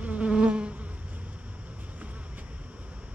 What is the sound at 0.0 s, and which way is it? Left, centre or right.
Insect, right.